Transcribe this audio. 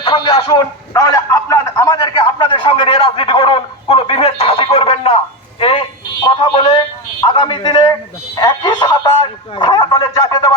সঙ্গে আসুন, তাহলে আমাদেরকে আপনাদের সঙ্গে নিয়ে রাজনীতি করুন, কোনো বিভেদ সৃষ্টি করবেন না। এই কথা বলে আগামী দিনে একই ছাতার ছায়াতলে জাতীয়তাবাদী।